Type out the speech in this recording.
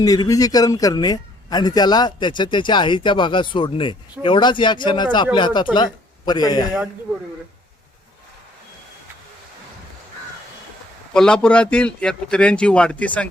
निर्बीजीकरण करणे आणि त्याला त्याच्या त्याच्या आहे त्या भागात सोडणे एवढाच या क्षणाचा आपल्या हातातला पर्याय आहे. अगदी बरोबर आहे. कोल्हापुरातील या कुत्र्यांची वाढती संख्या.